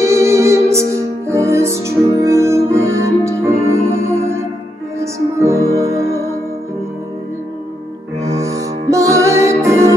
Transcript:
As true and high as mine. My